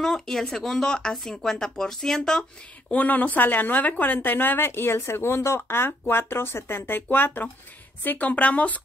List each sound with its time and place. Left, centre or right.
0.0 s speech: centre
2.9 s a woman's voice: left
4.6 s a woman's voice: left